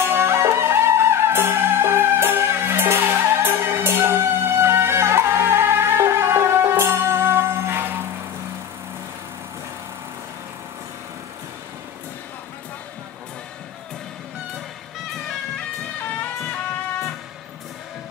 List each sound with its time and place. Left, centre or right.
0.1 s music: right